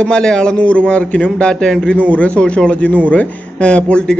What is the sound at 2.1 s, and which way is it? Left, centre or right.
Speech, left.